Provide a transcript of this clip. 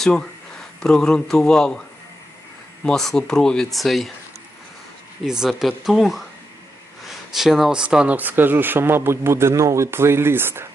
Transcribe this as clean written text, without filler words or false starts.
Прогрунтував маслопровід цей і зап'яту. Ще наостанок скажу, що, мабуть, буде новий плейліст.